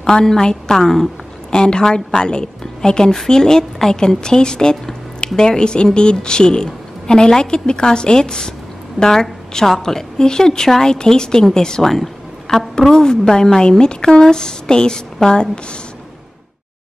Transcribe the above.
On my tongue and hard palate. I can feel it, I can taste it. There is indeed chili. And I like it because it's dark chocolate. You should try tasting this one. Approved by my meticulous taste buds.